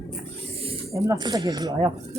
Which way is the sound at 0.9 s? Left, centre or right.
Centre.